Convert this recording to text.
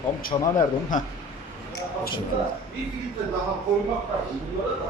Oğlum çanağı nerede onun? Heh. O şekilde. Bir filtre daha koymak lazım. Bunlara da.